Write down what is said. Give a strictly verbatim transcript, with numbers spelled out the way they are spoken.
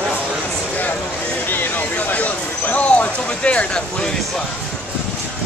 No, it's over there, that place.